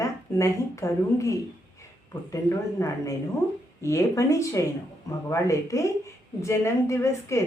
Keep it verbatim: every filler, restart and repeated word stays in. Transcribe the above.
नहीं करूंगी. పుట్టినరోజు నాడు నేను ఏ పని చేయను. మగవాళ్ళైతే जन्म दिवस के.